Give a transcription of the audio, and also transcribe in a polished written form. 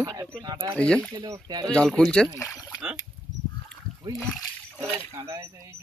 এই যে জাল খুলছে।